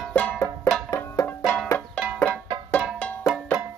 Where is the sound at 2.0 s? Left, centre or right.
Left.